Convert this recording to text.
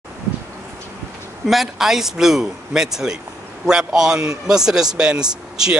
Matte Ice Blue Metallic wrap on Mercedes-Benz.